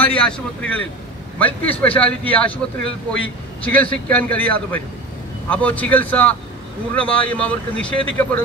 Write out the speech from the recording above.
ആശുപത്രികളിൽ, multi speciality ആശുപത്രികളിൽ പോയി ചികിത്സിക്കാൻ കഴിയാതെ വരും. അപ്പോൾ ചികിത്സ പൂർണ്ണമായും അവർക്ക് നിഷേധിക്കപ്പെടും.